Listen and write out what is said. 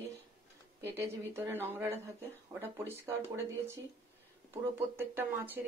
পেটে যে ভিতরে নোংরাটা থাকে ওটা পরিষ্কার করে দিয়েছি। পুরো প্রত্যেকটা মাছের।